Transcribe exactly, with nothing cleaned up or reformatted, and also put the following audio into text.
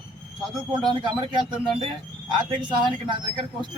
చదువుకోవడానికి అమెరికా వెళ్తుందండి. ఆర్థిక సహాయానికి నా దగ్గరకు వస్తే.